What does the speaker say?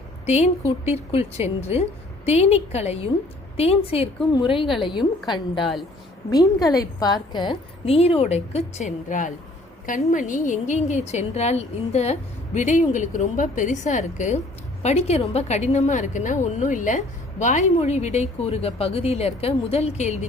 தேன் கூட்டிற்குள் சென்று தேனீக்களையும் தேன் சேர்க்கும் முறைகளையும் கண்டாள். மீன்களை பார்க்க நீரோடைக்கு சென்றாள். கண்மணி எங்கெங்கே சென்றாள்? இந்த விடை உங்களுக்கு ரொம்ப பெருசாக இருக்குது, படிக்க ரொம்ப கடினமாக இருக்குன்னா ஒன்றும் இல்லை. வாய்மொழி விடை கூறுக பகுதியில் இருக்க முதல் கேள்வி.